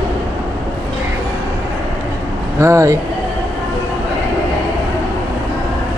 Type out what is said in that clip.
Hi.